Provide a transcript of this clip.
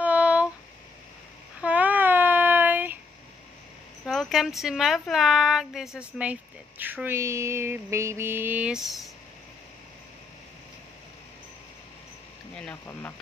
Hello! Hi! Welcome to my vlog. This is my three babies. Yan ako.